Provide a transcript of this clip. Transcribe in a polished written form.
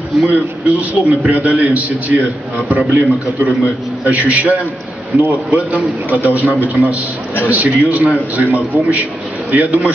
Мы, безусловно, преодолеем все те проблемы, которые мы ощущаем, но в этом должна быть у нас серьезная взаимопомощь. Я думаю,